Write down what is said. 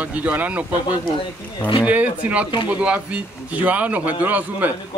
Jijɔ na nɔ kpɔ kpo e kpo. Fi ɖe sin lɔ tɔn bo do wa fi, jijɔ na nɔ hwɛndo lɔsu mɛ.